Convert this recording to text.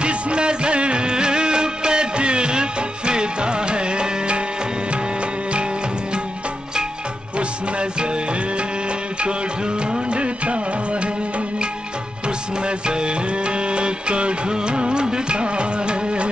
जिस नजर पे दिल फिदा है उस नजर को ढूंढता है, उस नजर को ढूंढता है।